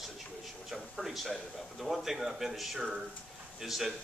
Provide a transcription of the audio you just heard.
Situation, which I'm pretty excited about. But the one thing that I've been assured is that